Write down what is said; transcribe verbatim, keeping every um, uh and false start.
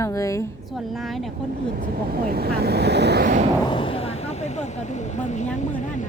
น้องเอ้ย ส่วนหลายเนี่ยคนอื่นสิบ่ค่อยทำแต่ว่าเฮาไปเบิ่งกระดูกเบิ่งอิหยังมื้อนั้นน่ะ